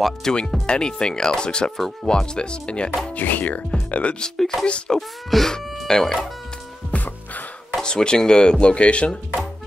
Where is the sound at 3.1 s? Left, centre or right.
Left.